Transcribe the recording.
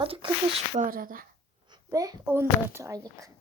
Adı Kıpıç bu arada. Ve 14 aylık.